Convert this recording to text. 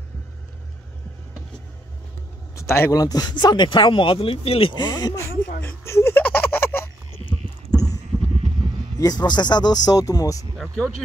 Tu tá regulando, tu não sabe nem qual é o módulo, hein, filho? E esse processador solto, moço. É o que eu te